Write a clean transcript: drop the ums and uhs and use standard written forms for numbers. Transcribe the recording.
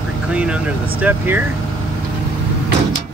Pretty clean under the step here.